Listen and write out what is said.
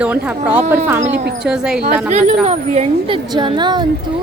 Don't have proper family ಪಿಕ್ಚರ್ಸೇ ಇಲ್ಲ ನಮ್ಮ ಹತ್ರ. ಅದ್ರಲ್ಲೂ ನಾವು ಎಂಟು ಜನ ಅಂತೂ.